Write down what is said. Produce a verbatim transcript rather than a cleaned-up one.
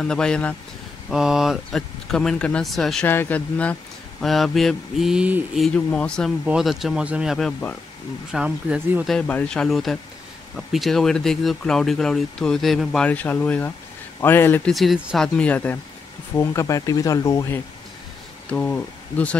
दबा देना और कमेंट करना, शेयर कर देना। और अभी अभी ये जो मौसम बहुत अच्छा मौसम है, यहाँ पे शाम जैसे ही होता है बारिश चालू होता है। अब पीछे का वेदर देख तो क्लाउडी क्लाउडी, थोड़ी देर में बारिश चालू होएगा और इलेक्ट्रिसिटी साथ में जाता है। तो फ़ोन का बैटरी भी थोड़ा लो है, तो दूसरा।